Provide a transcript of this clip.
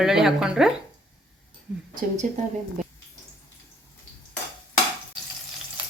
ಬೆಳ್ಳುಳ್ಳಿ ಹಾಕ್ಕೊಂಡ್ರೆ. ಚಮಚ ತಾಬೇಕು.